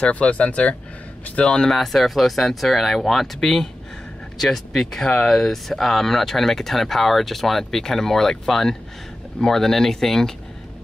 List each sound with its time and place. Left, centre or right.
0.0 s speech: left
1.4 s speech: centre